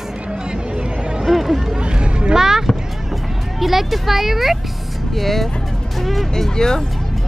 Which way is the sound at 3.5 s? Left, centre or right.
Centre.